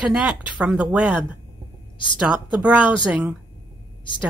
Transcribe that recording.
Disconnect from the web. Stop the browsing. Step